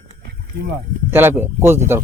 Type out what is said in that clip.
Tilapia coach দিতে।